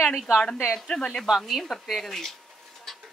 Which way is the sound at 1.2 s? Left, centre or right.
Centre.